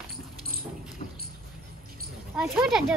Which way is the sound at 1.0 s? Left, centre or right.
Left.